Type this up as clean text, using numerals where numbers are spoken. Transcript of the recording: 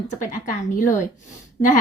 จะเป็นอาการนี้เลย นะคะ